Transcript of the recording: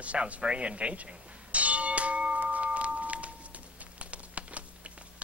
Sounds very engaging.